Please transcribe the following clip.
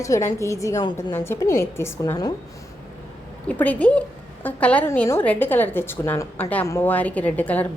చేయడానికి ఈజీగా ఉంటుందని చెప్పి నేను ఇది తీసుకున్నాను. ఇప్పుడు ఇది కలర్ నేను రెడ్ కలర్ తెచ్చుకున్నాను. అంటే అమ్మవారికి రెడ్ కలర్.